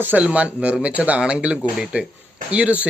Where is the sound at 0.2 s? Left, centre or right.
Right.